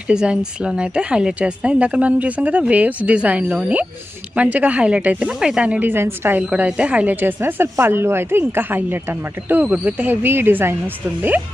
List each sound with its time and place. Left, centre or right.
0.1 s speech: centre
5.9 s speech: right
6.5 s speech: centre
9.6 s speech: centre